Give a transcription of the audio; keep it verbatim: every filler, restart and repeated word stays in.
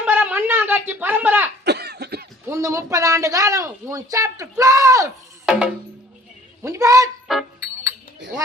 பரம்பரை மண்ணாங்கட்டி பரம்பரை. உந்த முப்பது ஆண்டு காலம் உன் சாப்டர் க்ளோஸ். முடிஞ்சு போச்சு.